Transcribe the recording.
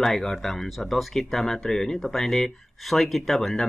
गर्दा हुन्छ। 10 किता मात्रै होइन, तपाईले 100 किता भन्दा।